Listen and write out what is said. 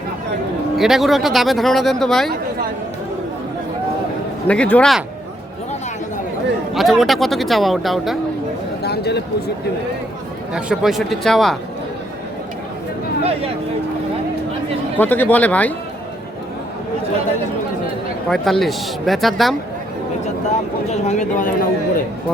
এটা গরু একটা দামে ধারণা দেন তো ভাই, নাকি জোড়া? আচ্ছা, ওটা কত কি চাওয়া? ওটা ওটা দাম চাইলে 65। 165 চাওয়া। কত কি বলে ভাই? 45। বেচার দাম? বেচার দাম 50 ভাঙে দেওয়া যাবে না উপরে।